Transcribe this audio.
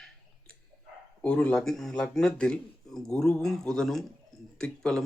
ஒரு லக்னத்தில் குருவும் புதனும் திக்பலம்.